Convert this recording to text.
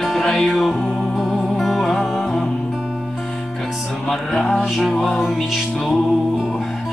Краю, как замораживал мечту.